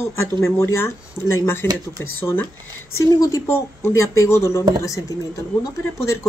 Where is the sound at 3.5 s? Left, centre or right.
Left.